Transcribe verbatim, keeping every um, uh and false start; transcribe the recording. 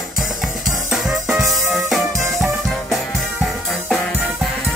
(no speech)